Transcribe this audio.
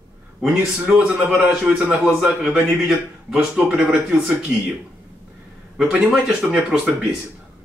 У них слезы наворачиваются на глаза, когда они видят, во что превратился Киев. Вы понимаете, что меня просто бесит?